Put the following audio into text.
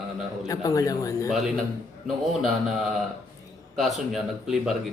Nahuli namin. Pangalawa na. Bali, nung una na kaso niya, nag-plea bargain.